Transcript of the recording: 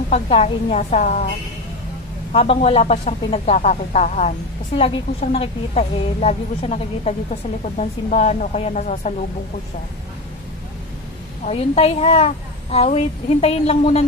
Pagkain niya sa habang wala pa siyang pinagkakakitaan. Kasi lagi ko siyang nakikita eh. Lagi ko siya nakikita dito sa likod ng simbahan o kaya nasasalubong ko siya. O, yun tay ha. Wait, hintayin lang muna.